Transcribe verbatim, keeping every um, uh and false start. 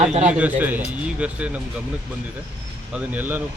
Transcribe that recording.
ಈಗಷ್ಟೇ ಈಗಷ್ಟೇ ನಮ್ಮ ಗಮನಕ್ಕೆ ಬಂದಿದೆ. ಅದನ್ನೆಲ್ಲನೂ.